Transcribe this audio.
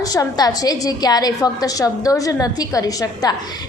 ક્ષમતા છે જે ક્યારેય ફક્ત શબ્દો જ નથી કરી શકતા.